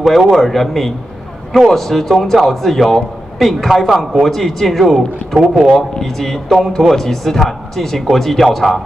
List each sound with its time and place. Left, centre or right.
0.0 s speech: centre
0.3 s a man's voice: centre